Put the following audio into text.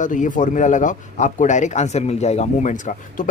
तो ये फॉर्मूला लगाओ, आपको डायरेक्ट आंसर मिल जाएगा मोमेंट्स का। तो।